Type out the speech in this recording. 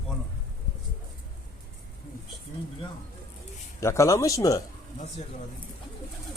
Onu. Kimin biliyor musun? Yakalamış mı? Nasıl yakaladın?